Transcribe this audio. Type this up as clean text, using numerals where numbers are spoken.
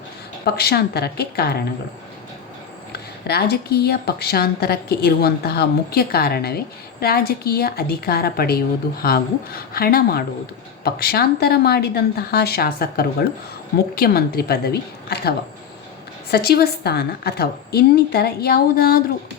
ಪಕ್ಷಾಂತರಕ್ಕೆ ಕಾರಣಗಳು. ರಾಜಕೀಯ ಪಕ್ಷಾಂತರಕ್ಕೆ ಇರುವಂತಹ ಮುಖ್ಯ ಕಾರಣವೇ ರಾಜಕೀಯ ಅಧಿಕಾರ ಪಡೆಯುವುದು ಹಾಗೂ ಹಣ ಮಾಡುವುದು. ಪಕ್ಷಾಂತರ ಮಾಡಿದಂತಹ ಶಾಸಕರುಗಳು ಮುಖ್ಯಮಂತ್ರಿ ಪದವಿ ಅಥವಾ ಸಚಿವ ಸ್ಥಾನ ಅಥವಾ ಇನ್ನಿತರ ಯಾವುದಾದರೂ.